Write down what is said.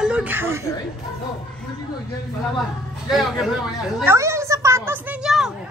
Hello, guys. Oh, yung sapatos ninyo.